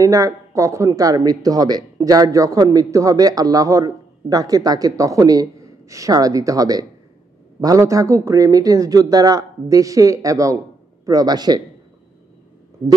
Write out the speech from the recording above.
না কখন কার মৃত্যু হবে, যার যখন মৃত্যু হবে আল্লাহর ডাকে তাকে তখনই সাড়া দিতে হবে। ভালো থাকুক রেমিটেন্স যোদ্ধারা দেশে এবং প্রবাসে।